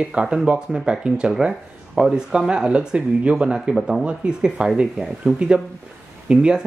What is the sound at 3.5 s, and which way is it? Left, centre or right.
Speech, centre.